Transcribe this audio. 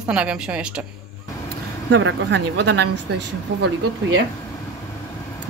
Zastanawiam się jeszcze. Dobra, kochani, woda nam już tutaj się powoli gotuje.